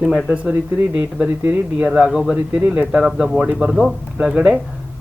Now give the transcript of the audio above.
ನಿಮ್ಮ address ಬರೀತೀರಿ, date ಬರೀತೀರಿ, dear Raghav ಬರೀತೀರಿ, letter of the body ಬರೆದು ಕೆಳಗಡೆ.